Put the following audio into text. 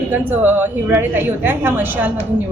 ठिकाण हिवराळे ताई होत्या, ह्या मशालमधून निवडून.